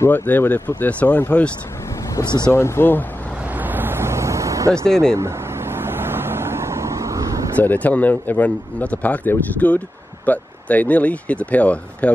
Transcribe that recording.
Right there where they've put their signpost. What's the sign for? No standing. So they're telling everyone not to park there, which is good, but they nearly hit the power.